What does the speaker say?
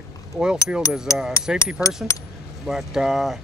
Oil field as a safety person, but